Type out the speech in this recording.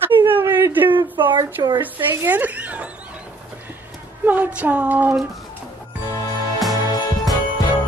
He's over here doing bar chores singing. My child.